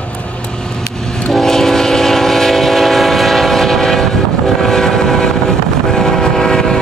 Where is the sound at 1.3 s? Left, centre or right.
Centre.